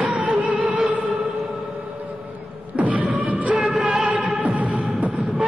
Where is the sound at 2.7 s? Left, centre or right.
Right.